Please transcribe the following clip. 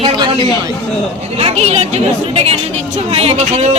আগেই লজ্জা বস্ত্রটা কেন দিচ্ছ ভাই? আগে।